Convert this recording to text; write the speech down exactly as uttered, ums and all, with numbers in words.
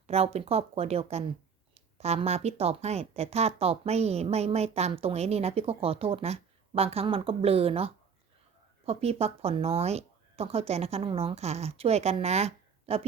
เราเป็นครอบครัวเดียวกัน ถามมาพี่ตอบให้ แต่ถ้าตอบไม่ไม่ไม่ตามตรงไอ้นี่นะพี่ก็ขอโทษนะ บางครั้งมันก็เบลอเนาะ เพราะพี่พักผ่อนน้อย ต้องเข้าใจนะคะน้องๆค่ะ ช่วยกันนะว่า